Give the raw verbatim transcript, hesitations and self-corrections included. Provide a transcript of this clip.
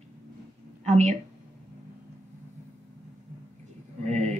I'll mute. Hey.